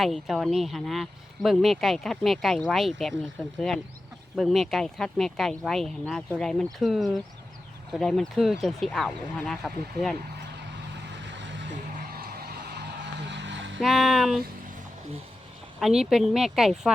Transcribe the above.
ตอนนี้หั้นนะ เบิ่งแม่ไก่คัดแม่ไก่ไว้แบบนี้เพื่อนๆ เบิ่งแม่ไก่คัดแม่ไก่ไว้หั้นนะ ตัวใดมันคือ ตัวใดมันคือจั่งสิเอาหั้นนะค่ะเพื่อนๆ งาม อันนี้เป็นแม่ไก่